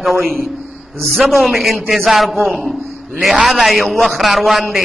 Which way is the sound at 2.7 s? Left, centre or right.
Centre.